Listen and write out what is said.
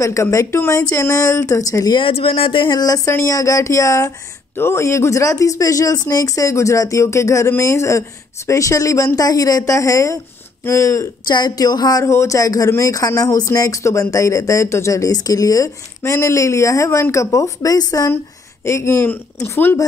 Welcome back to my channel. तो चलिए आज बनाते हैं लसणिया गाठिया। तो ये गुजराती स्पेशल स्नैक्स है, गुजरातियों के घर में स्पेशली बनता ही रहता है, चाहे त्योहार हो चाहे घर में खाना हो, स्नैक्स तो बनता ही रहता है। तो चलिए इसके लिए मैंने ले लिया है 1 कप ऑफ बेसन, एक फुल।